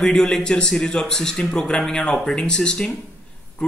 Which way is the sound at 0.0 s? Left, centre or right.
Centre.